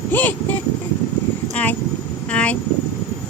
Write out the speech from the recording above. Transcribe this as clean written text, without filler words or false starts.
আয় আয়।